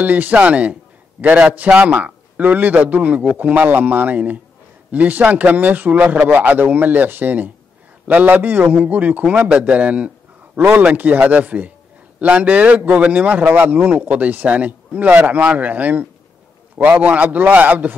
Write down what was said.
Liishaane Garaad Jaamac loolida dulmigu kuma lamaanayne, liishaanka meeshuu la rabo cadowma leexsheene, lalabiyo hunguri kuma bedelan loolankii hadafe, laandheere gobonnimo rabaad lunu qodaysaane. Bismillahi raxmaan raxiim. Waa abwaan Cabdulaahi Cabdi.